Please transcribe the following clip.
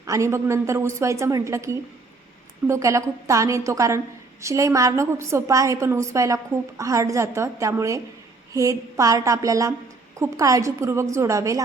आणि मग नंतर उसवायचं म्हटलं की डोक्याला खूप ताण येतो, कारण शिलाई मारणं खूप सोपं आहे पण उसवायला खूप हार्ड जातं. त्यामुळे हे पार्ट आपल्याला खूप काळजीपूर्वक जोडावे लागतात.